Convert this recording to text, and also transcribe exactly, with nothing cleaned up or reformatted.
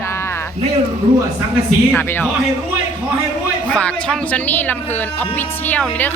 ในรั้วสังกะสี ค่ะพี่น้อง ขอให้รวย ขอให้รวย ฝากช่องจอนนี่ลำเพลิน Official นี่ด้วย.